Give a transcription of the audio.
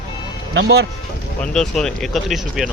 Number. 1531 રૂપિયાનો.